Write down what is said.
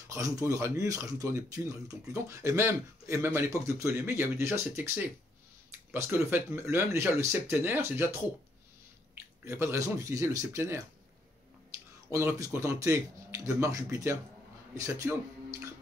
Rajoutons Uranus, rajoutons Neptune, rajoutons Pluton. Et même à l'époque de Ptolémée, il y avait déjà cet excès. Parce que le fait, même déjà le septénaire, c'est déjà trop. Il n'y avait pas de raison d'utiliser le septénaire. On aurait pu se contenter de Mars, Jupiter et Saturne.